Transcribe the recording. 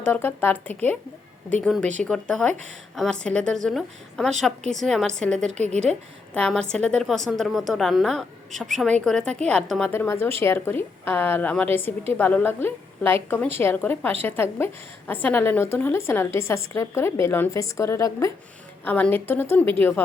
দরকার তার থেকে দ্বিগুণ বেশি করতে হয় আমার ছেলেদের জন্য। আমার সব কিছুই আমার ছেলেদেরকে ঘিরে, তাই আমার ছেলেদের পছন্দের মতো রান্না সবসময় করে থাকি আর তোমাদের মাঝেও শেয়ার করি। আর আমার রেসিপিটি ভালো লাগলে like, comment, share করে পাশে থাকবে। আর চ্যানেলে নতুন হলে চ্যানেলটি সাবস্ক্রাইব করে bell on face করে রাখবে আমার নিত্য নতুন ভিডিও।